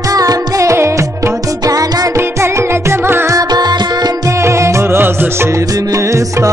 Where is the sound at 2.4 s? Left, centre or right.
Right.